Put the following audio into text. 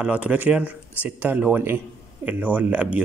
اللي هو trochlear، 6 اللي هو الايه؟ اللي هو ال abducens.